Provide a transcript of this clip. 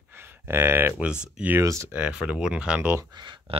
was used for the wooden handle.